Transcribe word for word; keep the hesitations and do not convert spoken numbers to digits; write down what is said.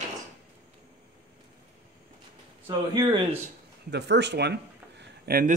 So here is the first one, and this.